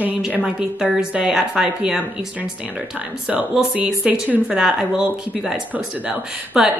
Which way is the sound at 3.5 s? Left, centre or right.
Centre.